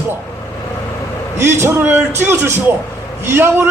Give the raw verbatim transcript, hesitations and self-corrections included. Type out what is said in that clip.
이철우를 찍어주시고 이양호를.